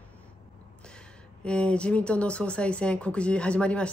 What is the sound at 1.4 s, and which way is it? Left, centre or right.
Speech, centre.